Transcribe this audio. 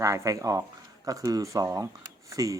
จ่ายไฟออกก็คือ 2 4